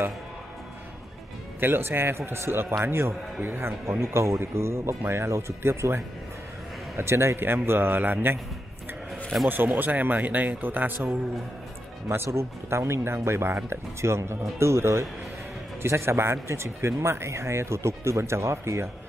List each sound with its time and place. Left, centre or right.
1.6 s speech: right
4.0 s speech: right
9.5 s speech: right
12.1 s speech: right